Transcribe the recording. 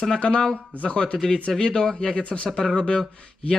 На канал, заходьте, дивіться відео, як я це все переробив. Є.